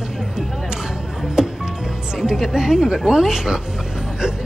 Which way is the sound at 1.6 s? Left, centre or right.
Right.